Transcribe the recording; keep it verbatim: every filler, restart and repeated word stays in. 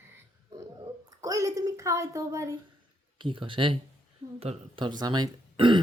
কইলে তুমি খাওয়াইতেও পারি। কি কস? এই তোর তোর জামাই।